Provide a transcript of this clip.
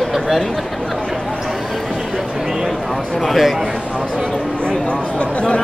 Ready? Okay.